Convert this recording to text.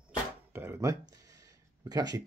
Bear with me. We can actually